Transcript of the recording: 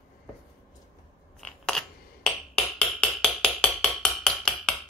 (no speech)